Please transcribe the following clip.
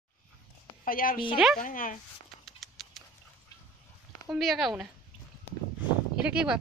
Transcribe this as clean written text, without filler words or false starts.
Mira. Un vídeo cada una. Mira qué guapa.